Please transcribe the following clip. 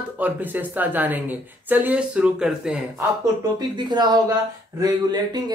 और विशेषता जानेंगे। चलिए शुरू करते हैं। आपको टॉपिक दिख रहा होगा रेगुलेटिंग।